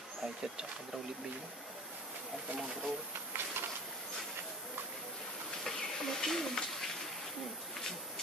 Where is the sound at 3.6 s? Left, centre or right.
Right.